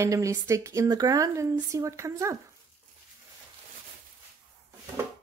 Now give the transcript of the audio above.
Randomly stick in the ground and see what comes up.